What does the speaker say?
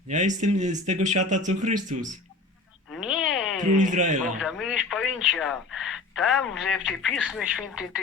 Ja jestem z tego świata, co Chrystus. Nie, Król Izraela. Bogdan, mylisz pojęcia. Tam, że w tej Pismie Świętym.